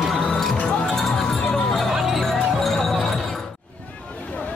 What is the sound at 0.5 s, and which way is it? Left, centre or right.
Music, centre.